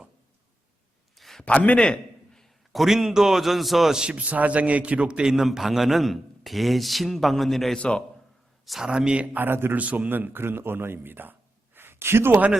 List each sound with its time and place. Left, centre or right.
1.1 s a sound: centre
1.5 s a sound: left
2.7 s a man's voice: centre
4.0 s a man's voice: right; by 7.8 s centre
7.8 s a man's voice: left
8.8 s a man's voice: centre
9.4 s a man's voice: right
9.7 s a man's voice: right
10.1 s speech: right